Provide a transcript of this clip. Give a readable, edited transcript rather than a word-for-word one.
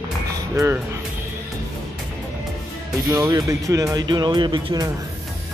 Sure. How you doing over here, Big Tuna? How you doing over here, Big Tuna?